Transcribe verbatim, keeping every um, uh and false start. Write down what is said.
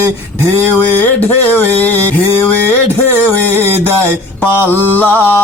ঢেউয়ে ঢেউয়ে ঢেউয়ে ঢেউয়ে দেয় পাল্লা।